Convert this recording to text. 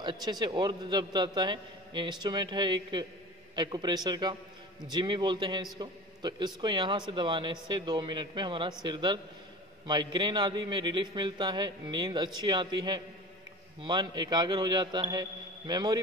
अच्छे से और दब जाता है। ये इंस्ट्रूमेंट है एक एक्यूप्रेशर का, जिमी बोलते हैं इसको। तो इसको यहाँ से दबाने से 2 मिनट में हमारा सिर दर्द, माइग्रेन आदि में रिलीफ मिलता है, नींद अच्छी आती है, मन एकाग्र हो जाता है, मेमोरी।